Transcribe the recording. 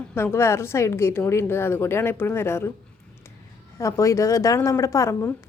നമുക്ക് വേറൊരു സൈഡ് ഗേറ്റും കൂടി ഉണ്ട്, അതുകൂടിയാണ് എപ്പോഴും വരാറ്. അപ്പോൾ ഇതാണ് നമ്മുടെ പറമ്പും.